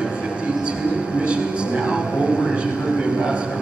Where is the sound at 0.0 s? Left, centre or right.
Right.